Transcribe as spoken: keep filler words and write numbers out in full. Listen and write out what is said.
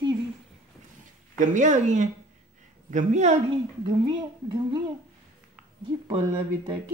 गम्मियाँ आ गई हैं, गम्मियाँ आ गई, गम्मियाँ गम्मियाँ। ये पोला बेटा।